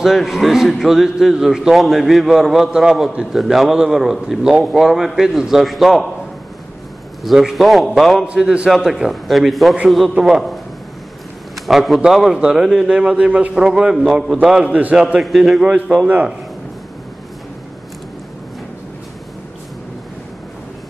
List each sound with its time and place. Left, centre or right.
0.0 s a man's voice: centre
7.2 s a man's voice: centre
11.6 s a man's voice: centre
12.8 s a man's voice: centre
14.7 s a man's voice: right
15.1 s a man's voice: centre